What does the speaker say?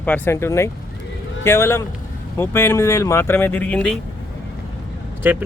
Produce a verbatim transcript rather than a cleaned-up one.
Percent ఉన్నాయి. కేవలం ముప్పై ఎనిమిది వేలు మాత్రమే తిరిగింది. స్టెప్.